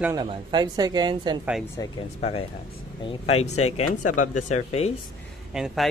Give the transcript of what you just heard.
Lang naman, 5 seconds and 5 seconds parehas. Okay? 5 seconds above the surface and 5